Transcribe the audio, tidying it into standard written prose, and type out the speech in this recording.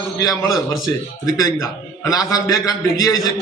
રૂપિયા મળે વર્ષે રિપેરિંગના અને આ સાલ બે ગ્રાન્ટ ભેગી આવી છે.